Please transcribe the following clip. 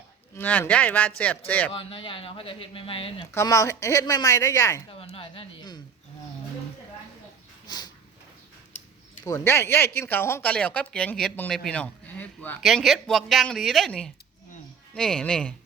นั่นยายว่าแซ่บแซ่บ อ่อนเนาะยายเนาะเขาจะเฮ็ดใหม่ๆเนี่ย เขาเมาเฮ็ดใหม่ๆได้ยาย แต่ว่าหน่อยน่าดี อืมผวนยายกินข้าวห้องกะแล้วกับแกงเห็ดบางในพี่น้อง เฮ็ดปัว แกงเห็ดปวกย่างดีได้นี่ นี่นี่